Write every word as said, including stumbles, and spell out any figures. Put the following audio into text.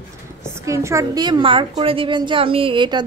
Screenshot দিয়ে mark করে দিবেন যে আমি এটা।